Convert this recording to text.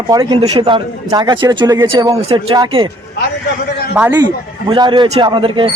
পরে কিন্তু সে তার জায়গা ছেড়ে চলে গিয়েছে এবং সে ট্রাকে বালি বোঝাই রয়েছে। আপনাদেরকে।